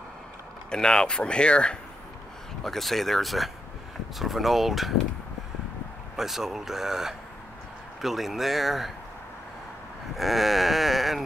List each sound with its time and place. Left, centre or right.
0.7 s speech: centre
2.6 s speech: centre
6.1 s speech: centre
10.1 s speech: centre